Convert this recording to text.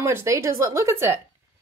Much they dislike. Look at that.